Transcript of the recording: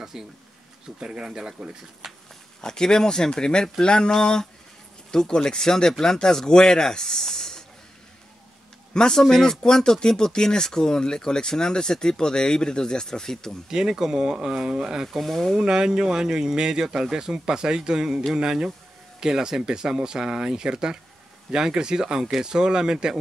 Así, súper grande la colección. Aquí vemos en primer plano tu colección de plantas güeras. Más o menos, ¿cuánto tiempo tienes coleccionando este tipo de híbridos de Astrophytum? Tiene como un año, año y medio, tal vez un pasadito de un año que las empezamos a injertar. Ya han crecido, aunque solamente